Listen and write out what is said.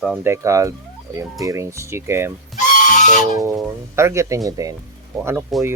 Round Dekalb o yung free range chicken. So, targetin nyo din kung ano po.